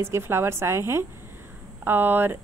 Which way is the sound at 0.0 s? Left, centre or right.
Right.